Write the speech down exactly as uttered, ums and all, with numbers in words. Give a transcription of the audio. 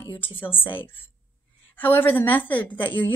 You to feel safe. However, the method that you